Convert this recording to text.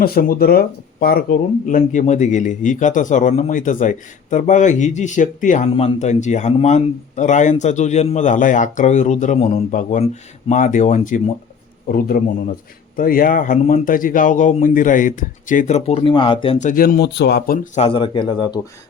समुद्र पार करून लंकेमध्ये गेले. ही कथा सर्वांना माहीतच आहे. तर बघा, ही जी शक्ती हनुमंतांची, हनुमान रायांचा जो जन्म झाला आहे 11वे रुद्र म्हणून, भगवान महादेवांची रुद्र म्हणूनच, तर ह्या हनुमंताची गावगाव मंदिर आहेत. चैत्र पौर्णिमा हा त्यांचा जन्मोत्सव आपण साजरा केला जातो.